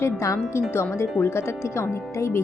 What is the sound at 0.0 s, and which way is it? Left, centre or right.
Speech, left.